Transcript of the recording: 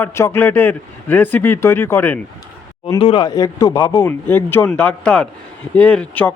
চকলেটের রেসিপি তৈরি করেন। বন্ধুরা, একটু ভাবুন, একজন ডাক্তার এর।